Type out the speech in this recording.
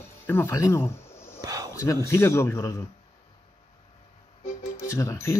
Immer Verlängerung. Das ist gerade ein Fehler, glaube ich, oder so. Das ist gerade ein Fehler.